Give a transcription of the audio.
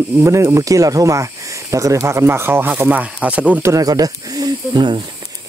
ມື້ກີ້ລາວໂທມາ ແລ້ວກໍໄດ້ພາກັນມາ ເຂົ້າຫາກໍມາ. ເອົາ ຊັ້ນອຸ່ນຕົວນັ້ນກ່ອນເດີ.